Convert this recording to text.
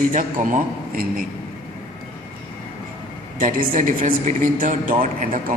The comma in it. That is the difference between the dot and the comma.